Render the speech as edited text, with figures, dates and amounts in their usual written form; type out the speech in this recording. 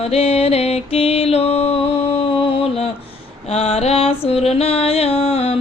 કરે રે કિલોલ, આરાસુરના.